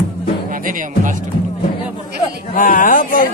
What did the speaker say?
ରାନ୍ଧିନି ଆମ ଲାଷ୍ଟ। ହଁ।